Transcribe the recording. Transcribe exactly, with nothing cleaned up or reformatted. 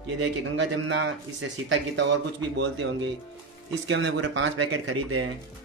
ये देखिए गंगा जमुना, इसे सीता गीता और कुछ भी बोलते होंगे। इसके हमने पूरे पांच पैकेट खरीदे हैं।